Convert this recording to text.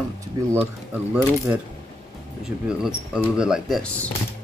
To be look a little bit, it should be look a little bit like this.